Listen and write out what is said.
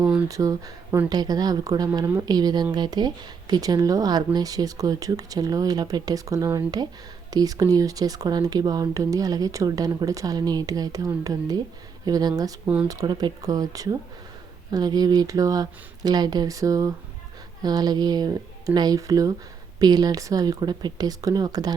Spoons ఉంటాయి కదా, అవి కూడా మనము ఈ విధంగా అయితే కిచెన్లో ఆర్గనైజ్ చేసుకోవచ్చు. కిచెన్లో ఇలా పెట్టేసుకున్నామంటే తీసుకుని యూజ్ చేసుకోవడానికి బాగుంటుంది. అలాగే చూడడానికి కూడా చాలా నీట్గా అయితే ఉంటుంది. ఈ విధంగా స్పూన్స్ కూడా పెట్టుకోవచ్చు. అలాగే వీటిలో లైటర్స్, అలాగే నైఫ్లు, పీలర్స్ అవి కూడా పెట్టేసుకుని ఒక.